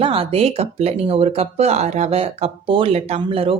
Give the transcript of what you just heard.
அதே கப்பில் நீங்கள் ஒரு கப்பு ரவை கப்போ இல்லை டம்ளரோ.